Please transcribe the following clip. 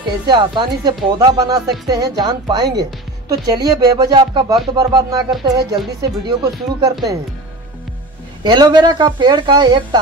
कैसे आसानी से पौधा बना सकते हैं जान पाएंगे। तो चलिए बेवजह आपका वक्त बर्बाद ना करते हुए जल्दी से वीडियो को शुरू करते हैं। एलोवेरा का पेड़ का एक।